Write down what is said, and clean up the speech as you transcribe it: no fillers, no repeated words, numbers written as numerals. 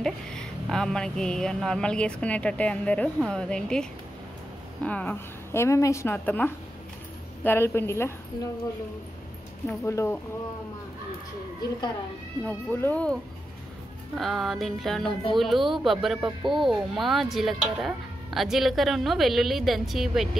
అంటే మనకి నార్మల్గా వేసుకునేటట్టే అందరూ. అదేంటి ఏమేమి వేసినావు అత్తమ్మ గారెల పిండిలో? నువ్వులు, నువ్వులు, జీలకర్ర, నువ్వులు, దీంట్లో నువ్వులు, బొబ్బరపప్పు, ఓమా, జీలకర్రను వెల్లుల్లి దంచి పెట్టి.